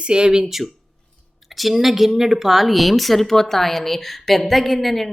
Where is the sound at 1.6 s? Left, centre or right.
Centre.